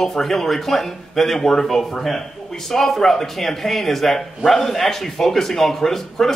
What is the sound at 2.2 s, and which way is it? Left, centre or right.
A man's voice, centre.